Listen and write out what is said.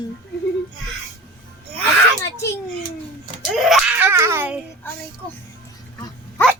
Aching, aching. Aching. Aray ko.